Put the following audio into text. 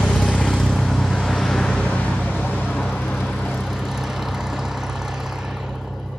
(no speech)